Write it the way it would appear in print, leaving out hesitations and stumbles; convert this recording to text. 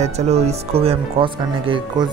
चलो इसको भी हम क्रॉस करने की कोशिश।